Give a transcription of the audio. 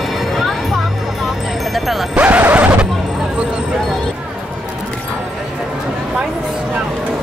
Até pra lá. Voltando pra lá.